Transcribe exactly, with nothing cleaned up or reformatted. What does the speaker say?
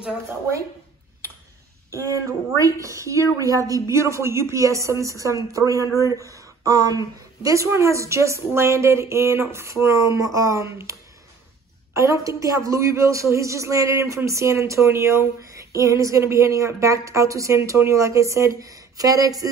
Out that way. And right here we have the beautiful U P S seven six seven three hundred. Um, this one has just landed in from, um, I don't think they have Louisville, so he's just landed in from San Antonio, and he's gonna be heading out back out to San Antonio. Like I said, FedEx